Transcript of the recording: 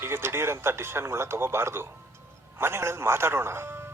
ಹೀಗೆ ದಿಢೀರಂತ ಡಿಸಿಷನ್ಗಳನ್ನ ತಗೋಬಾರ್ದು. ಮನೆಗಳಲ್ಲಿ ಮಾತಾಡೋಣ.